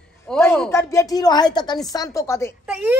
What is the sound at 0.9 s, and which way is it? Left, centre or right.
Speech, centre.